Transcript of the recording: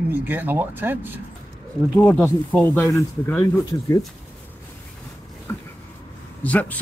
You get in a lot of tents. The door doesn't fall down into the ground, which is good. Zips.